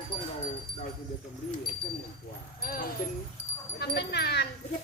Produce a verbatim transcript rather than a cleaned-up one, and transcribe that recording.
ช่องเราเราคือเบเกอรี่แค่หมื่นกว่า เออ ทำเป็น ทำตั้งนาน ไม่ใช่